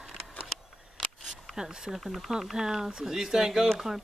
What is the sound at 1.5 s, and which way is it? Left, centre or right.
Speech, right.